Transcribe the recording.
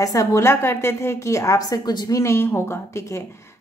ऐसा बोला करते थे कि आपसे कुछ भी नहीं होगा, ठीक है।